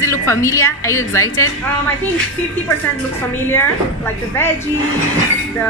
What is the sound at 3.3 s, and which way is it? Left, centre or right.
A woman's voice, centre.